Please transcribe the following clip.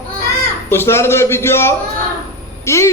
ഉസ്താദിനെ തോൽപ്പിച്ചോ? ഈ.